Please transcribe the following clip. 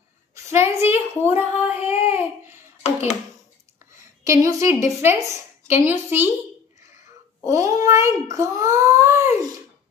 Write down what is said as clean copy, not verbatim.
Friends, ये हो रहा है। Okay, can you see difference? Can you see? Oh my god.